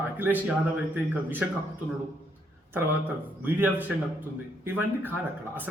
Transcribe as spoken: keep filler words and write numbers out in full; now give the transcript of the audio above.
అఖిలేష్ యాదవ్ అయితే ఇంకా విషం కక్కుతున్నాడు, తర్వాత మీడియా విషయం కక్కుతుంది. ఇవన్నీ కాదు అక్కడ అసలు.